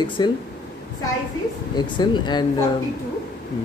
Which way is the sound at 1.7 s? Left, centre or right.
Centre.